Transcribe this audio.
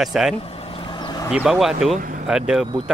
Perasan di bawah tu ada butang.